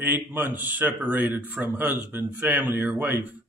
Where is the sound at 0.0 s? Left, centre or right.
Right.